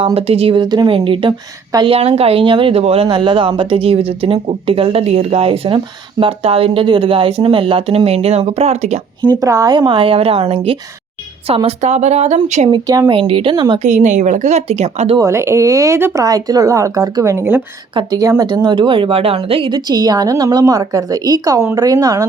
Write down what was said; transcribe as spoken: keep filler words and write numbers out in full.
ദാമ്പത്യ ജീവിതത്തിന് വേണ്ടിയിട്ടും കല്യാണം കഴിഞ്ഞവർ ഇതുപോലെ നല്ല ദാമ്പത്യ ജീവിതത്തിനും കുട്ടികളുടെ ദീർഘായുസിനും ഭർത്താവിന്റെ ദീർഘായുസിനും എല്ലാത്തിനും വേണ്ടി നമുക്ക് പ്രാർത്ഥിക്കാം. ഇനി പ്രായമായവരാണെങ്കിൽ സമസ്താപരാധം ക്ഷമിക്കാൻ വേണ്ടിയിട്ട് നമുക്ക് ഈ നെയ്വിളക്ക് കത്തിക്കാം. അതുപോലെ ഏത് പ്രായത്തിലുള്ള ആൾക്കാർക്ക് വേണമെങ്കിലും കത്തിക്കാൻ പറ്റുന്ന ഒരു വഴിപാടാണിത്. ഇത് ചെയ്യാനും നമ്മൾ മറക്കരുത്. ഈ കൗണ്ടറിൽ നിന്നാണ്.